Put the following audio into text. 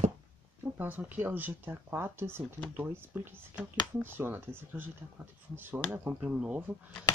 O próximo aqui é o GTA 4, assim, tem dois, porque esse aqui é o que funciona, tá? Esse aqui é o GTA 4 que funciona, eu comprei um novo.